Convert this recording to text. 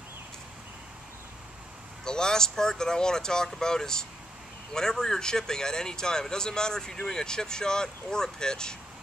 The last part that I want to talk about is whenever you're chipping at any time, it doesn't matter if you're doing a chip shot or a pitch,